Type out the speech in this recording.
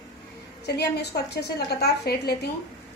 चलिए अब मैं इसको अच्छे से लगातार फेंट लेती हूँ।